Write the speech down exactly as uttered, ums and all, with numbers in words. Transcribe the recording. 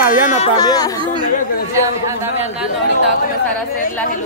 Diana también, un montón de veces decía. Ya andaba andando, ahorita va a comenzar a hacer la